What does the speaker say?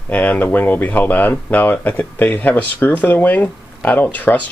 And the wing will be held on. Now, I think they have a screw for the wing. I don't trust